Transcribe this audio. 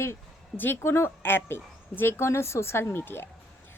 যে কোনো অ্যাপে, যে কোনো সোশ্যাল মিডিয়ায়।